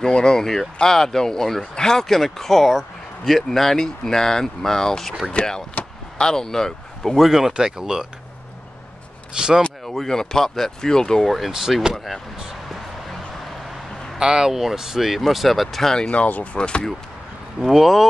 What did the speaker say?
Going on here? I don't wonder. How can a car get 99 miles per gallon? I don't know, but we're going to take a look. Somehow we're going to pop that fuel door and see what happens. I want to see. It must have a tiny nozzle for a fuel. Whoa.